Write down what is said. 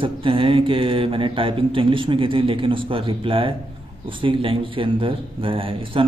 सकते हैं कि मैंने टाइपिंग तो इंग्लिश में की थी, लेकिन उसका रिप्लाई उसी लैंग्वेज के अंदर गया है। इस तरह।